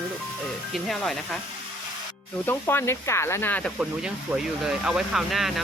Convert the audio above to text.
ลูกเออกินให้อร่อยนะคะ หนูต้องป้อนเนกกะแล้วนะแต่ขนหนูยังสวยอยู่เลย เอาไว้คราวหน้านะ